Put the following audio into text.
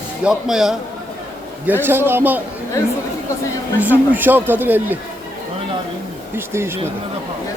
Yapma ya. Geçen ama En son iki kasa 25 üzüm 3 haftadır 50. Öyle abi. Hiç değişmedi.